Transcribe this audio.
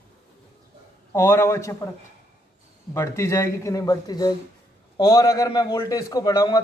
और अवक्षय परत बढ़ती जाएगी कि नहीं बढ़ती जाएगी? और अगर मैं वोल्टेज को बढ़ाऊंगा।